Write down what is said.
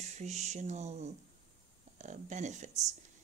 Nutritional benefits.